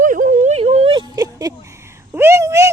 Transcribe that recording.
ยอุ้ยอุ้ย วิ่งวิ่ง.